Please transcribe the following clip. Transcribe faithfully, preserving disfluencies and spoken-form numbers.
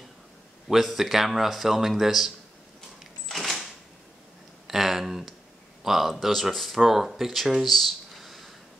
With the camera filming this. And well, those were four pictures.